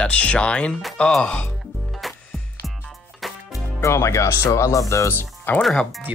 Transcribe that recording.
That shine. Oh. Oh my gosh, so I love those. I wonder how